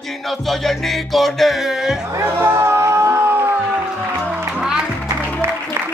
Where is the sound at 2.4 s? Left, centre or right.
Right.